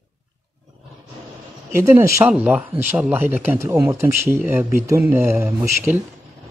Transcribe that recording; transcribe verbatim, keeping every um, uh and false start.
إذن إن شاء الله إن شاء الله إذا كانت الأمور تمشي بدون مشكل.